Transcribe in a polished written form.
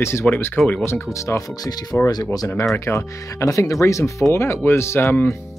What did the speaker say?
This is what it was called. It wasn't called Star Fox 64 as it was in America. And I think the reason for that was